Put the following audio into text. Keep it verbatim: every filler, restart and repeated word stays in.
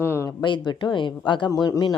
ಬೈದ್ಬಿಟ್ಟು ಆಗ ಮೀನಾ.